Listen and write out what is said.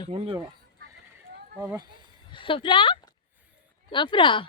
Afra, Afra.